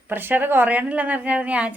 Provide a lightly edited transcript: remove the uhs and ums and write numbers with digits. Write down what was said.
Pressure കുറയണില്ലെന്ന് പറഞ്ഞാൽ ഞാൻ.